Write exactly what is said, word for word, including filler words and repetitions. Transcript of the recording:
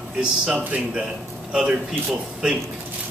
Is something that other people think.